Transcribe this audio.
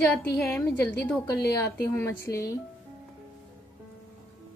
जाती है, मैं जल्दी धोकर ले आती हूँ मछली।